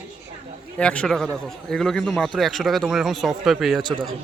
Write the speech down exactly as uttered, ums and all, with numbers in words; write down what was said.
একশো টাকা। দেখো, এগুলো কিন্তু মাত্র একশো টাকায় তোমরা এরকম সফট টয় পেয়ে যাচ্ছ, দেখো।